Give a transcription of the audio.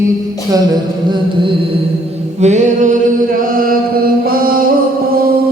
കലർന്നത് വേറൊരു രാഗമാവുമോ?